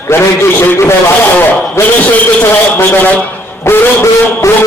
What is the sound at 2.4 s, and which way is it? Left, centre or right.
Speech, left.